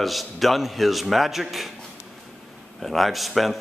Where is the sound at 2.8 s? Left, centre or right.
Centre.